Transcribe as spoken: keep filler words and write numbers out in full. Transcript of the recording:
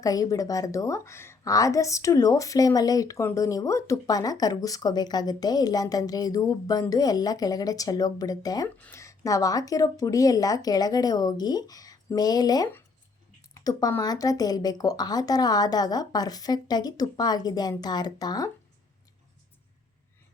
ಕೈ ಬಿಡಬಾರ್ದು. ಆದಷ್ಟು ಲೋ ಫ್ಲೇಮಲ್ಲೇ ಇಟ್ಕೊಂಡು ನೀವು ತುಪ್ಪನ ಕರಗಿಸ್ಕೋಬೇಕಾಗುತ್ತೆ. ಇಲ್ಲಾಂತಂದರೆ ಇದು ಬಂದು ಎಲ್ಲ ಕೆಳಗಡೆ ಚೆಲ್ಲೋಗ್ಬಿಡುತ್ತೆ. ನಾವು ಹಾಕಿರೋ ಪುಡಿ ಎಲ್ಲ ಕೆಳಗಡೆ ಹೋಗಿ ಮೇಲೆ ತುಪ್ಪ ಮಾತ್ರ ತೇಲಬೇಕು. ಆ ಥರ ಆದಾಗ ಪರ್ಫೆಕ್ಟಾಗಿ ತುಪ್ಪ ಆಗಿದೆ ಅಂತ ಅರ್ಥ.